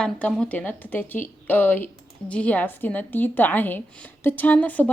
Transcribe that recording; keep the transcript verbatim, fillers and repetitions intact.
बांधकाम होते ना, तर त्याची जी हे असते ना ती इथं आहे. तर छान असं.